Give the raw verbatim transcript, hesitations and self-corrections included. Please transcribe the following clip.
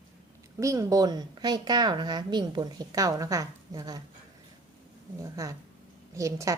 วิ่งบนให้เก้านะคะ วิ่งบนให้เก้านะคะนะคะ เนี่ยค่ะ เห็นชัด